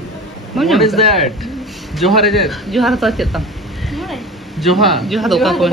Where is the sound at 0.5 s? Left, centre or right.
Centre.